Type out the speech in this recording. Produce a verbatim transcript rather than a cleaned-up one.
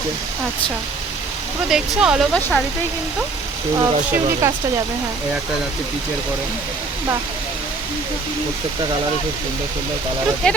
আচ্ছা, পুরো দেখছো, অল ওভার শাড়িতেই কিন্তু আহ, শিউলি কাজটা পাবে। শিউলি কাজটা যাবে, হ্যাঁ। এই একটা যাচ্ছে পিচের পরে। বাহ। প্রত্যেকটা কালারে খুব সুন্দর সুন্দর কালার আছে। এটা।